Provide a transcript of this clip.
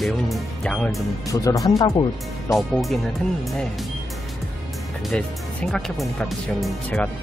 매운 양을 좀 조절을 한다고 넣어보기는 했는데, 근데 생각해보니까 지금 제가